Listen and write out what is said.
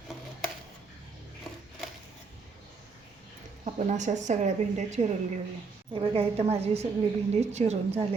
आपण अशाच सगळ्या भेंड्या चिरून घेऊया. हे बघा, इथं माझी सगळी भेंडी चिरून झाली.